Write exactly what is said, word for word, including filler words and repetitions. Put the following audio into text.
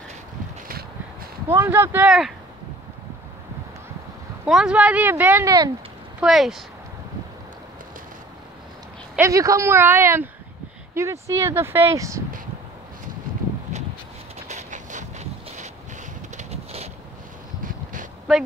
One's up there. One's by the abandoned place. If you come where I am, you can see the face. Like.